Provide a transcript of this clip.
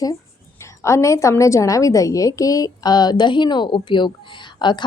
અને તમને જણાવી દઈએ કે દહીંનો ઉપયોગ.